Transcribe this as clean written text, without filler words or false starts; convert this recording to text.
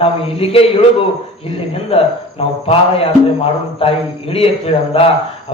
ನಾವು ಇಲ್ಲಿಗೆ ಇಳಿದು ಇಲ್ಲಿನಿಂದ ನಾವು ಪಾದಯಾತ್ರೆ ಮಾಡೋಣ ತಾಯಿ ಇಳಿ ಅಂತೇಳಿ ಅಂದ.